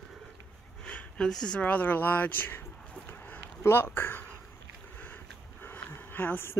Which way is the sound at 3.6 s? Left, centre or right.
Left.